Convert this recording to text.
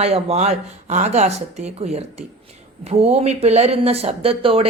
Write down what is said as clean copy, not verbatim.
വാൾ ആകാശത്തേക്കുയർത്തി. ഭൂമി പിളരുന്ന ശബ്ദത്തോടെ.